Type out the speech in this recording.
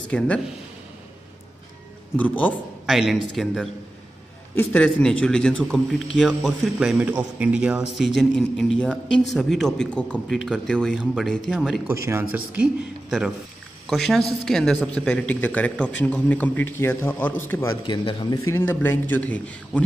के अंदर, group of islands के अंदर। इस तरह से नेचुरल रीजन्स को कंप्लीट किया और फिर climate of India, season in India, इन सभी टॉपिक को कंप्लीट करते हुए हम बढ़े थे हमारे क्वेश्चन आंसर्स की तरफ। क्वेश्चन आंसर्स के अंदर सबसे पहले tick the correct option को हमने कंप्लीट किया था और उसके बाद के अंदर हमने fill in the blank जो थे उन्हें।